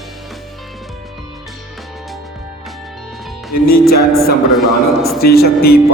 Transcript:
എന്നീ ചാൻസ് നമ്പറുകളാണ് സ്ത്രീശക്തി.